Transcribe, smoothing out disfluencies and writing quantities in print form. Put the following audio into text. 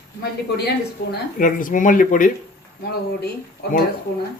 മല്ലിപ്പൊടി 2 spoon. 2 spoon മല്ലിപ്പൊടി. മുളക് പൊടി 1.5 സ്പൂണ്.